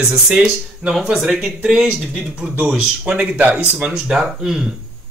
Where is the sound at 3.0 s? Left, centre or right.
Right.